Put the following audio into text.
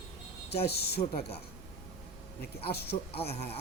400 টাকা নাকি 800, হ্যাঁ।